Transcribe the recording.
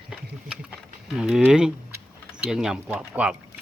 เฮ้ย เสียงยำกรอบกรอบ